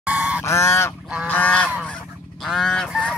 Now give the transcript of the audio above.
(no speech)